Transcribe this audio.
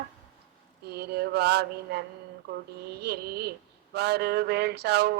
திருவாவினன்குடியில் வருவேள்.